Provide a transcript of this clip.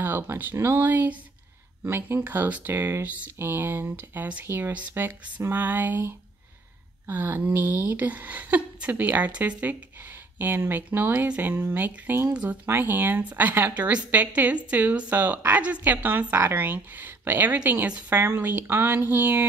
A whole bunch of noise, making coasters, and as he respects my need to be artistic and make noise and make things with my hands, I have to respect his too. So I just kept on soldering, but everything is firmly on here.